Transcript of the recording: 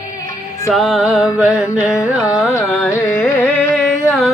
सावन आए।